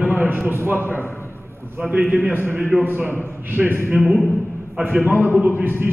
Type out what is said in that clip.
Напоминаю, что схватка за третье место ведется 6 минут, а финалы будут вестись.